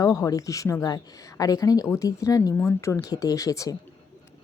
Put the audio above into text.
হরে কৃষ্ণ গায়। আর এখানে অতিথিরা নিমন্ত্রণ খেতে এসেছে।